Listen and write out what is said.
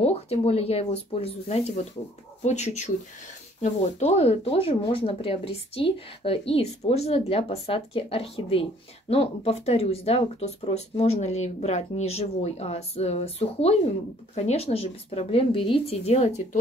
Мох, тем более я его использую, знаете, вот по чуть-чуть. Вот, то тоже можно приобрести и использовать для посадки орхидей. Но, повторюсь, да, кто спросит, можно ли брать не живой, а сухой, конечно же, без проблем берите и делайте.